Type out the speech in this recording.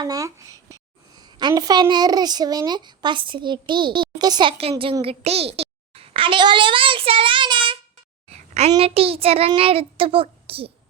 എന്റെ final ഋഷുവിന് first കിട്ടി, എനിക്ക് സെക്കൻഡും കിട്ടി. അടിപൊളി മത്സരമാണ്. അന്ന് ടീച്ചർ എന്നെ എടുത്ത് പൊക്കി.